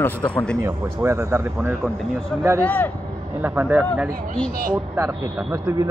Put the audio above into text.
Los otros contenidos, pues voy a tratar de poner contenidos similares en las pantallas finales y o tarjetas. No estoy viendo.